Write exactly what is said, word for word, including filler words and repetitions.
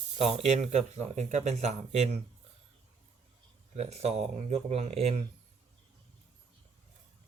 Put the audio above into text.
สอง n กับ สอง n ก็เป็น สาม n และ สอง ยกกำลัง n.